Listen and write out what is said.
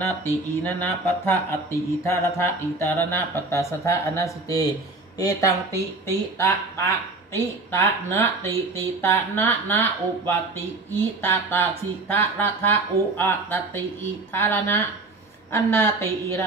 นติอินะนะปัทธะอติอิทาระทะอิตารณะปัตตาสทะอนาสิเตเอตังติติตะตะติตะนะติติตะนะนะอุปติอิตาตาสิทะระทะอุอะตติอิทาระนะ อันนาติอิระ